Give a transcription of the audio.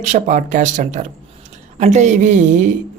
Podcast అంటారు. అంటే ఇవి.